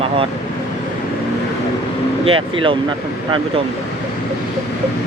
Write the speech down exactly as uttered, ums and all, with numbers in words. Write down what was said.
มาฮอด แยกสีลมนะท่านผู้ชม.